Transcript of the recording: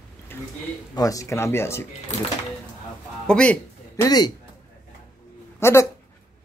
Awas, kena ambil sih. Popi, Riri. Ngadeg.